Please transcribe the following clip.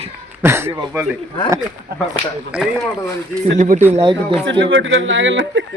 ఇది బొబ్బల్లి. చిల్లి పట్టి లాగి. పట్టుకొని లాగల.